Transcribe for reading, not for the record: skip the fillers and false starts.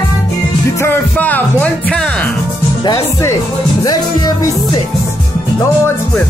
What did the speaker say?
You turn 5 one time. That's it. Next year be 6. Lord's will.